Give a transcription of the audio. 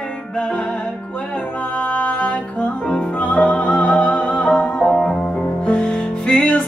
Back where I come from. Feels